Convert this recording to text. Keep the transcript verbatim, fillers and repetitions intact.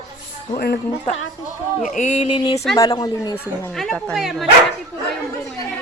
Oo, ay nagmuta. Basta ate siya. I- Ilinisin, balak ko linisin yan. Ano po kaya, malalaki po ba yung bunga niya?